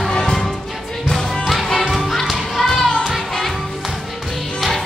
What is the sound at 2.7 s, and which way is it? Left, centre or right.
Music, centre.